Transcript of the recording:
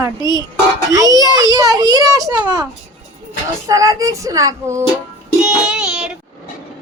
D ఈ అయ్యా ఈ రాసినావా? వస్తలే దీక్ష నాకు. నేను.